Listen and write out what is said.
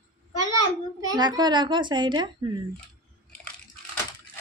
রাখো রাখো সাইডে।